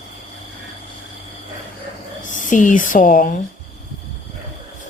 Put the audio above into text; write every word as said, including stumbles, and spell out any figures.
สี่สอง